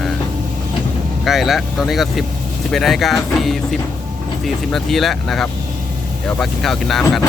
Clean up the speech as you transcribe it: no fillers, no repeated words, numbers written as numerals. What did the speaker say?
ใกล้แล้ว ตอนนี้ก็11นาฬิกา40นาทีแล้วนะครับ เดี๋ยวพักกินข้าวกินน้ำกัน